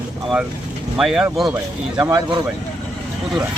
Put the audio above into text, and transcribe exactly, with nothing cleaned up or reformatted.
আমার মাইয়ার বড় ভাই, এই জামাইয়ের বড় ভাই পুতুরা।